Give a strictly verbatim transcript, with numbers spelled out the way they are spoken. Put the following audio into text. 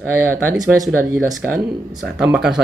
Eh, tadi sebenarnya sudah dijelaskan, saya tambahkan.